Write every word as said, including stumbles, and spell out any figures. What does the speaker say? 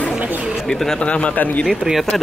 Di tengah-tengah makan gini ternyata ada.